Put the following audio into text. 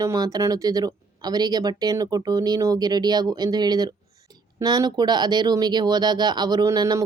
ಮಾತನಾಡುತ್ತಿದ್ದರು. ಅವರಿಗೆ ಬಟ್ಟೆಯನ್ನು ಕೊಟ್ಟು ನೀನು ಹೋಗಿ ರೆಡಿಯಾಗು ಎಂದು ಹೇಳಿದರು. ನಾನು ಕೂಡ ಅದೇ ರೂಮಿಗೆ ಹೋದಾಗ ಅವರು ನನ್ನ.